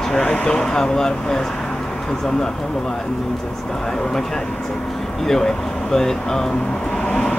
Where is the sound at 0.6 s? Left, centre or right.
Centre.